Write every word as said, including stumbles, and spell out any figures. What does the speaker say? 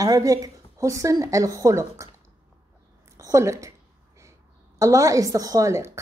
Arabic, Husn al-Khuluq. Khuluq. Allah is the Khaliq.